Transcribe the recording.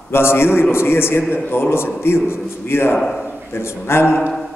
Lo ha sido y lo sigue siendo en todos los sentidos, en su vida personal,